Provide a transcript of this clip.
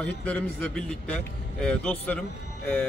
Müteahhitlerimizle birlikte dostlarım.